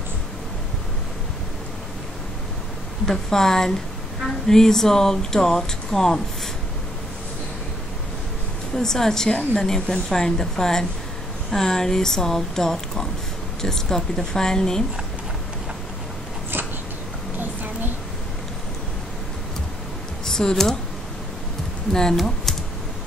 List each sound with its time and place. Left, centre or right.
3.1 s speech: centre
8.7 s speech: centre
20.2 s speech: centre
22.1 s speech: centre